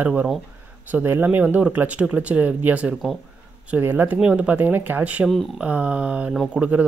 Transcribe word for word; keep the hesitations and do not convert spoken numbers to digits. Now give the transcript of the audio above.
வரும். ஸோ இது எல்லாமே வந்து ஒரு clutch to clutch வித்தியாசம் இருக்கும். ஸோ இது எல்லாத்துக்குமே வந்து பார்த்திங்கன்னா கால்சியம் நம்ம கொடுக்குறது.